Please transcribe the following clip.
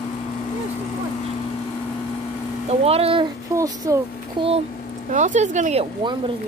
The water pool's still cool. I also it's gonna get warm, but it's